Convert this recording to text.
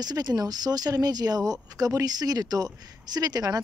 すべてのソーシャルメディアを深掘りしすぎると、すべてがあな